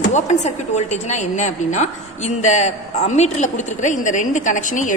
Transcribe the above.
Open circuit வோல்டேஜ்னா என்ன அப்படின்னா, இந்த அம்மீட்டர்ல கொடுத்துருக்கிற இந்த ரெண்டு கனெக்ஷனையும்.